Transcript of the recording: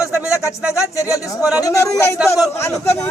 వ్యవస్థ మీద ఖచ్చితంగా చర్యలు తీసుకోవాలని మేము ఖచ్చితంగా కోరుకుంటున్నాం.